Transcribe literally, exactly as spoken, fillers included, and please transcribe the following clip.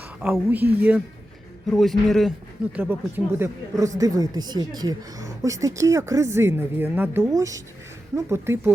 А угі є розміри, ну, треба потім буде роздивитись, які. Ось такі, як резинові, на дощ, ну, по типу.